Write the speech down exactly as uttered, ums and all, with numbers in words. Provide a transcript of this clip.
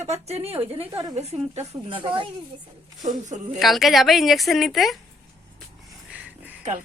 পাচ্ছে নি, ওই জন্যই তো আরো বেশি মুখটা শুকনা দেখাচ্ছে, সরু সরু হয়ে। কালকে যাবে ইঞ্জেকশন নিতে? কালকে।